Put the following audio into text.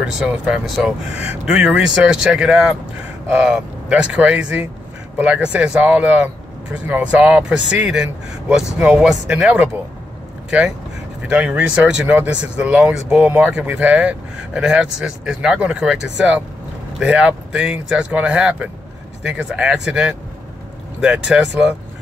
Pretty soon, family. So do your research, check it out. That's crazy. But like I said, it's all, it's all preceding what's inevitable. Okay? If you've done your research, you know this is the longest bull market we've had, and it's not going to correct itself. They have things that's going to happen. You think it's an accident that Tesla